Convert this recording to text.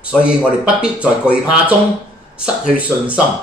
所以我哋不必在懼怕中失去信心。